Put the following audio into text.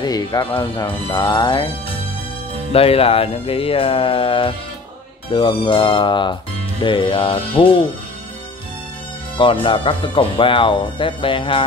Thì các đấy, đây là những cái đường để thu, còn là các cái cổng vào test B2.